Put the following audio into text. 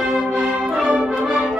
(no speech)